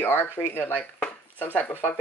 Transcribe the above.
Are creating like some type of fucked